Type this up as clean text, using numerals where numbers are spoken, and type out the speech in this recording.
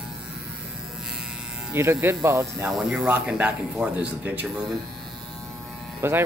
You look good bald. Now, when you're rocking back and forth, is the picture moving? Was I